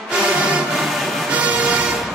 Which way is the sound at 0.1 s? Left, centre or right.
Centre.